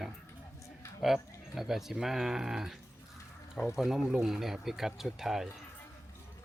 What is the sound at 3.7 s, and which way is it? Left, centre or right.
Speech, centre.